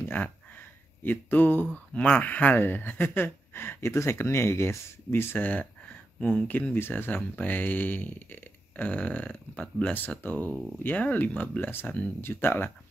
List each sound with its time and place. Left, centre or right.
1.0 s speech: left